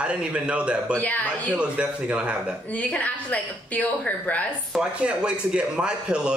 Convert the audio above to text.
I didn't even know that, but my pillow's definitely gonna have that. You can actually like feel her breast. So I can't wait to get my pillow.